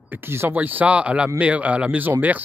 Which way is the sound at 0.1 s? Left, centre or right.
Right.